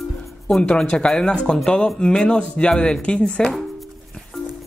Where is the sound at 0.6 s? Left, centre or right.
Centre.